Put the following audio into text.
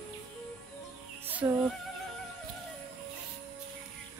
So.